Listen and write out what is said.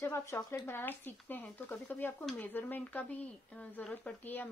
जब आप चॉकलेट बनाना सीखते हैं तो कभी-कभी आपको मेजरमेंट का भी ज़रूरत पड़ती है या।